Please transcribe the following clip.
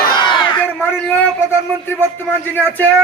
আমাদের মাননীয় প্রধানমন্ত্রী বর্তমান যিনি আছেন।